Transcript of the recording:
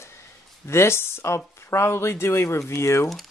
This, I'll probably do a review.